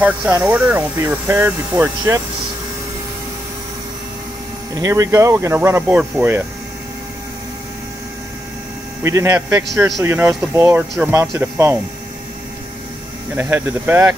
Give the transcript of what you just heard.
Parts on order and will be repaired before it ships. And here we go, we're going to run a board for you. We didn't have fixtures, so you'll notice the boards are mounted to foam. I'm going to head to the back.